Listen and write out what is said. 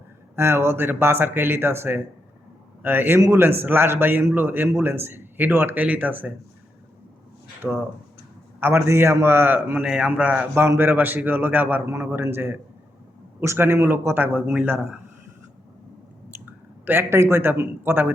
হ্যাঁ, ওদের বাস আটকাই লিতাছে, অ্যাম্বুলেন্স লাশ বাই অ্যাম্বুলেন্স হেডও আটকাই লিতাছে। তো আবার দিয়ে আমরা মানে আমরা বাউনবেড়াবাসী লগে আবার মনে করেন যে উস্কানিমূলক কথা কয় কুমিল্লারা। তো একটাই কথা।